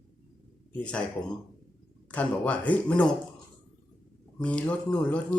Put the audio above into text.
พี่ชายผม ท่านบอกว่าเฮ้ยมโนก มีรถนู่นรถนี่